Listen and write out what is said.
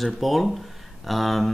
Paul.